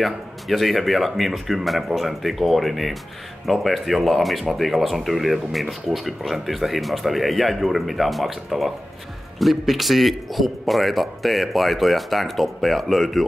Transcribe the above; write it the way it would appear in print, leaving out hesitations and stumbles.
Ja siihen vielä miinus 10% koodi, niin nopeasti jollain amismatiikalla se on tyyli joku miinus 60% sitä hinnasta, eli ei jää juuri mitään maksettavaa. Lippiksi, huppareita, teepaitoja, tanktoppeja löytyy.